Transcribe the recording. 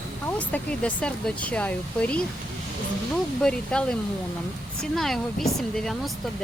А ось такий десерт до чаю. Пиріг з блукбері та лимоном. Ціна його 8,99.